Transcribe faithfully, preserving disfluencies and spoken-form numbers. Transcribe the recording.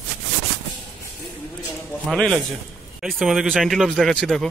ভালোই লাগছে। তোমাদেরকে অ্যান্টিলপস দেখাচ্ছি, দেখো।